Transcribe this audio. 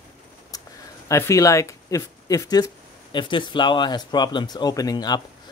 I feel like if this flower has problems opening up,